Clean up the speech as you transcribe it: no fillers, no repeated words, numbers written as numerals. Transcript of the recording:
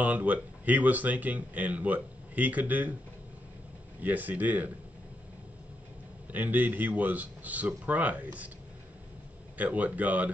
What he was thinking and what he could do? Yes, he did. Indeed, he was surprised at what God